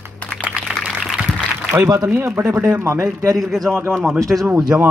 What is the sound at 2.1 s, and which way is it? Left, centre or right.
Speech, right.